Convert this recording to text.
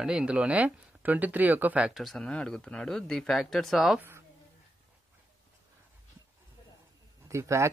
అంటే ఇందులోనే 23 యొక్క ఫ్యాక్టర్స్ అని అడుగుతున్నాడు. The factors.